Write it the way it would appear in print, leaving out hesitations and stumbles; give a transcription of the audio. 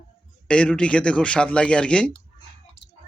এই রুটি খেতে খুব স্বাদ লাগে আর কি।